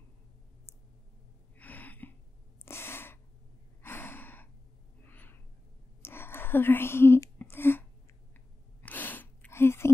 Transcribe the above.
Alright. I think.